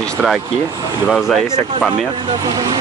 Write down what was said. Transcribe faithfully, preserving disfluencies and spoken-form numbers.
Registrar aqui, ele vai usar esse equipamento.